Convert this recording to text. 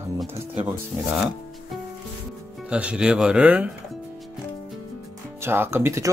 한번 테스트 해보겠습니다. 다시 레버를, 자, 아까 밑에